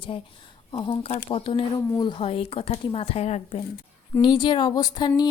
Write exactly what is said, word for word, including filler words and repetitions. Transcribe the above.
যায়। অহংকার পতনেরও মূল হয়, এই কথাটি মাথায় রাখবেন। নিজের অবস্থান নিয়ে।